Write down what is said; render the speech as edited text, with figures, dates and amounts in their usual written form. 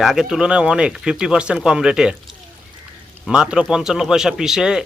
আগের তুলনায় অনেক 50% কম রেটে, মাত্র 55 পয়সা পিসে।